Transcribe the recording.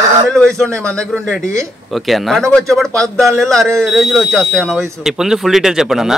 11 నెలలు వయసు ఉన్నాయి మన దగ్గర ఉండేటి. ఓకే అన్న. పండుగ వచ్చేపాటు 14 నెలలు ఆ రేంజ్ లో వచ్చేస్తాయి అన్న వయసు. ఈ పుంజు ఫుల్ డీటెయిల్ చెప్పండి అన్న.